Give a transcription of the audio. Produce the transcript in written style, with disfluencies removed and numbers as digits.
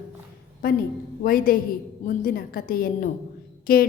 ಬನ್ನಿ, ವೈದೇಹಿ ಮುಂದಿನ ಕಥೆಯನ್ನು ಕೇಳಿ.